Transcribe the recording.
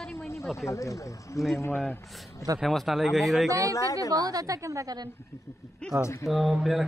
Okay okay okay, नहीं मैं इतना फेमस ना लगे हीरो के। नहीं, फिर भी बहुत अच्छा कैमरा करें। हाँ, तो फिलहाल।